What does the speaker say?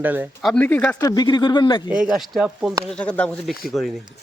আপনি কি গাছটা বিক্রি করবেন নাকি? এই গাছটা 50,000 টাকার দাম হচ্ছে, বিক্রি করিনি।